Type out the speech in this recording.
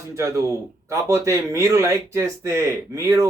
ఆశించదు. కాకపోతే మీరు లైక్ చేస్తే, మీరు